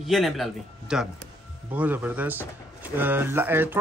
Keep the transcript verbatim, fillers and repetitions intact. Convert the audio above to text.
ये लें बिलाल भाई। डन, बहुत ज़बरदस्त।